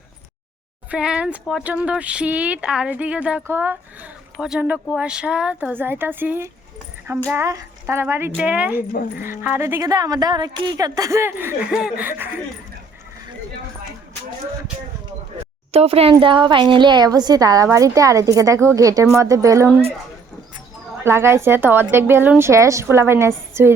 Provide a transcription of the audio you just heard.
Friends, প্রচণ্ড শীত, আর এদিকে দেখো প্রচণ্ড কুয়াশা। তো যাইতাছি আমরা তারা বাড়িতে। আর এদিকে তো আমাদের ওরা কি করতেছে। তো ফ্রেন্ড দেখো, ফাইনালি আয়া বসছি তারা বাড়িতে। আর এদিকে দেখো গেটের মধ্যে বেলুন লাগাইছে, তো অর্ধেক বেলুন শেষ, ফুলা বাইনে।